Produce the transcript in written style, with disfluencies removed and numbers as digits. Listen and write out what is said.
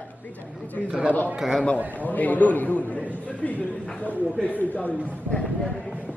闭嘴！凯凯帮我，哎，你录你录你录。闭嘴，意思说我可以睡觉的意思。对。